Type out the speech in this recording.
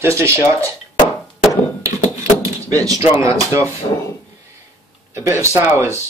Just a shot. It's a bit strong, that stuff. A bit of Sourz.